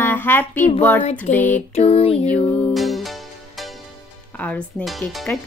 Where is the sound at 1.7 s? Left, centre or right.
Left.